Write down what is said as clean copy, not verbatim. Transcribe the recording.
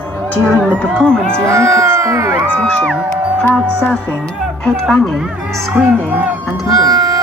During the performance you might experience moshing, crowd surfing, headbanging, screaming, and more.